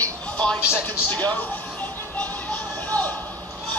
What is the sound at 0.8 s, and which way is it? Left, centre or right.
Music, left.